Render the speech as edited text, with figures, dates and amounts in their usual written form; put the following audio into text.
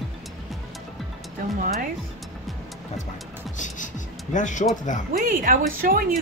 Dhelmise? That's mine. You gotta show it to them. Wait, I was showing you.